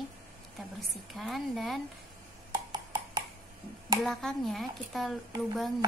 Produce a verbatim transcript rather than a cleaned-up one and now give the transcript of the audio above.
Kita bersihkan dan belakangnya kita lubangi.